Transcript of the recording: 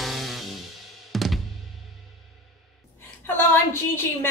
Hello, I'm Gigi.